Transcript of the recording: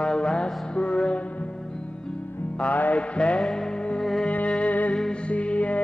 My last breath, I can see.